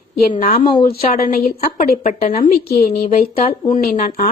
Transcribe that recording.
என் நாம உச்சாடனையில் அப்படிப்பட்ட நம்பிக்கையை நீ வைத்தால் உன்னை நான்